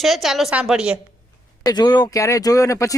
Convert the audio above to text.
છે, ચાલો સાંભળીએ. જોયો, ક્યારે જોયો અને પછી?